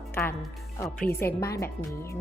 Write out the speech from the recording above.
การ present บ้านแบบนี้